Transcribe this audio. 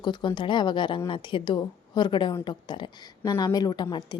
ಕೂತ್ಕೊತಾಳೆ. ಆವಾಗ ರಂಗನಾಥ್ ಎದ್ದು ಹೊರಗಡೆ ಹೊಂಟೋಗ್ತಾರೆ. ನಾನು ಆಮೇಲೆ ಊಟ ಮಾಡ್ತೀನಿ.